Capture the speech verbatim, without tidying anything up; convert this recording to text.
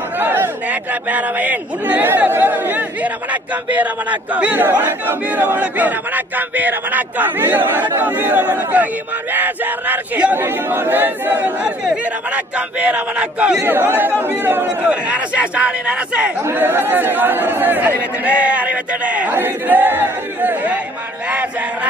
முன்னேற்ற பேரவையின் முன்னேற்ற பேரவையில் வீர வணக்கம், வீர வணக்கம், வீர வணக்கம், வீர வணக்கம், வீர வணக்கம், வீர வணக்கம், வீர வணக்கம், வீர வணக்கம். இமானுவேல் சேகரனாருக்கு இமானுவேல் சேகரனாருக்கு வீர வணக்கம், வீர வணக்கம், வீர வணக்கம், வீர வணக்கம். அரசே, ஸ்டாலின் அரசே, அறிவித்திடு, அறிவித்திடு. இமானுவேல் சேகரனார்.